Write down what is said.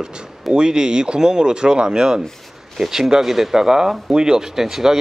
오일이 이 구멍으로 들어가면 이렇게 진각이 됐다가 오일이 없을 땐 지각이.